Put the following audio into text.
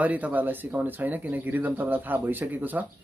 लहरी तपाईहरुलाई सिकाउने छैन, किनकि रिदम तपाईहरुलाई थाहा भइसकेको छ।